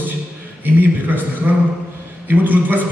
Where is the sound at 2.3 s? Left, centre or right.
Right.